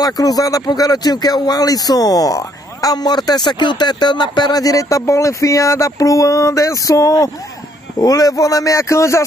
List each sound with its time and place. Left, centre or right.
0.0 s speech: left